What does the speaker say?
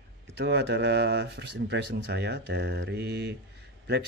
Itu adalah first impression saya dari Black.